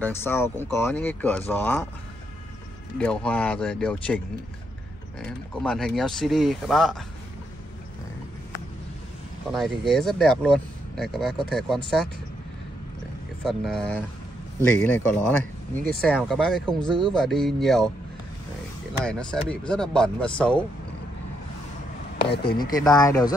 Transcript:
Đằng sau cũng có những cái cửa gió, điều hòa rồi điều chỉnh. Đấy, có màn hình LCD các bác ạ. Con này thì ghế rất đẹp luôn. Đây các bác có thể quan sát cái phần lỉ này của nó này. Những cái xe mà các bác ấy không giữ và đi nhiều, đấy, cái này nó sẽ bị rất là bẩn và xấu. Đây, từ những cái đai đều rất.